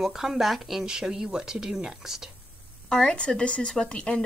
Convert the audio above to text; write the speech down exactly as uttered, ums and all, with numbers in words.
We'll come back and show you what to do next. Alright, so this is what the end